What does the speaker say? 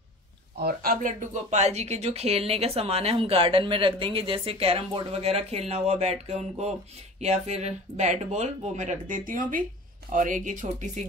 और अब लड्डू गोपाल जी के जो खेलने का सामान है हम गार्डन में रख देंगे, जैसे कैरम बोर्ड वगैरह खेलना हुआ बैठ के उनको, या फिर बैट बॉल, वो मैं रख देती हूँ अभी। और एक ये छोटी सी।